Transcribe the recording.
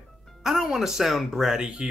I don't want to sound bratty here.